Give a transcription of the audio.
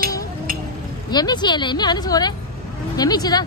ཡ་མི་བྱེད་ལ་ཡ་མི་ཨ་ནི་ཆོ་རེད། ཡ་མི་བྱེད་ད།